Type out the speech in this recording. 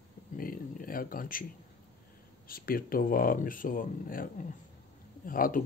Մի էական չի։ Սպիրտով ա, մյուսով ա, հատուկ։